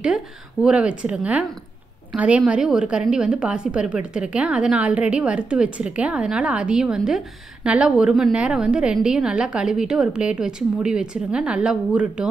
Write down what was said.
ஊற வச்சுருங்க. அதே மாதிரி ஒரு கரண்டி வந்து பாசிப்பருப்பு எடுத்திருக்கேன். அதை நான் ஆல்ரெடி வறுத்து வச்சுருக்கேன். அதனால் அதையும் வந்து நல்லா 1 மணி நேரம் வந்து ரெண்டையும் நல்லா கழுவிட்டு ஒரு பிளேட் வச்சு மூடி வச்சுருங்க. நல்லா ஊறட்டும்.